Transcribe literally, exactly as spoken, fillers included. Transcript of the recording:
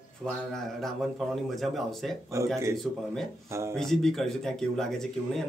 વા- રા- રાવણ ફરવાની મજા બી આવશે અને ત્યાં Okay. જઈશું પણ અમે હા. વિઝિટ બી કરીશું ત્યાં કેવું લાગે છે, કેવું નહીં.